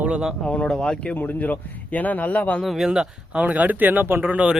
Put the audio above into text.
அவ்வளோதான், அவனோட வாழ்க்கையே முடிஞ்சிடும். ஏன்னா நல்லா வாழ்ந்தும் வீழ்ந்தா அவனுக்கு அடுத்து என்ன பண்ணுறோன்ற ஒரு